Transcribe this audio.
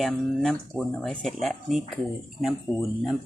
ยมน้ำปูนเอาไว้เสร็จแล้วนี่คือน้ำปูนน้ำ